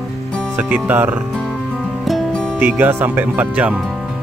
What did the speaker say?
Sekitar 3-4 jam.